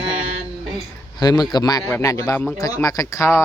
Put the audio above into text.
เฮ้ย มึงก็มักแบบนั้นอยู่บ่ มึงมักค่